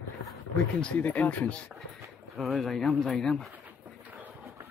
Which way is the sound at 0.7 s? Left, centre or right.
Centre.